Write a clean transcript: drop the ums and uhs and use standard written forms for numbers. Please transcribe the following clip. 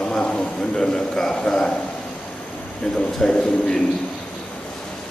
มารถเหาะเหินเดินอากาศได้ ไม่ต้องใช้เครื่องบิน